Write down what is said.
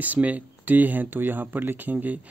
इसमें टी है तो यहाँ पर लिखेंगे।